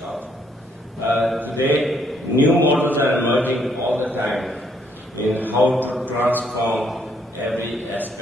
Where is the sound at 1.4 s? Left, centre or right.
Right.